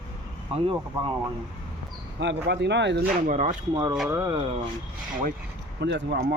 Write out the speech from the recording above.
அங்கேயும் பார்க்கலாம் வாங்க. இப்போ பார்த்தீங்கன்னா இது வந்து நம்ம ராஜ்குமாரோட ஒய்ஃப், புனித ராஜ்குமார் அம்மா.